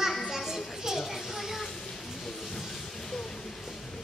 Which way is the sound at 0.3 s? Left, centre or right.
Centre.